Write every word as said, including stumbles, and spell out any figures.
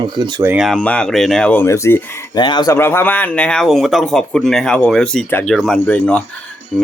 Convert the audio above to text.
ขึ้นสวยงามมากเลยนะครับผม FC นะครับสำหรับผ้าม่านนะครับผมก็ต้องขอบคุณนะครับผม FC จากเยอรมันด้วยเนาะ